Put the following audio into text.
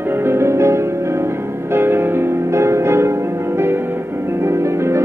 (no speech)